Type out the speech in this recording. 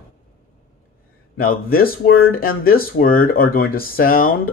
Now this word and this word are going to sound